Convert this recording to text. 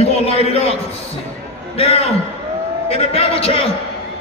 We're gonna light it up. Now, in America,